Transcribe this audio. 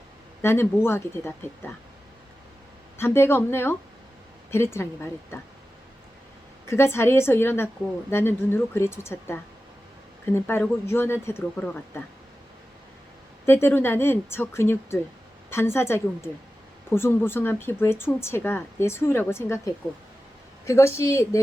나는 모호하게 대답했다. 담배가 없네요. 베르트랑이 말했다. 그가 자리에서 일어났고 나는 눈으로 그를 쫓았다. 그는 빠르고 유연한 태도로 걸어갔다. 때때로 나는 저 근육들, 반사작용들, 보송보송한 피부의 총체가 내 소유라고 생각했고 그것이 내